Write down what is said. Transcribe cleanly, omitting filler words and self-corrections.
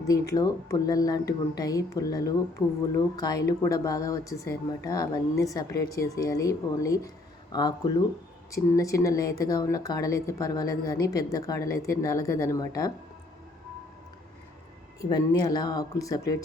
దీంట్లో పుల్లలు లాంటివి ఉంటాయి. పుల్లలు, పువ్వులు, కాయలు కూడా బాగా వచ్చేసాయి అనమాట. అవన్నీ సపరేట్ చేసేయాలి. ఓన్లీ ఆకులు, చిన్న చిన్న లేతగా ఉన్న కాడలైతే పర్వాలేదు, కానీ పెద్ద కాడలైతే నలగదనమాట. ఇవన్నీ అలా ఆకులు సపరేట్.